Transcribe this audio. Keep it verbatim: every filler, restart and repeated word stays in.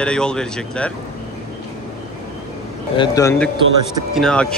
Yol verecekler. Evet, döndük dolaştık yine.